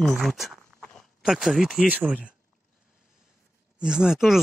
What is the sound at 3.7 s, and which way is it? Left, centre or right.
Speech, centre.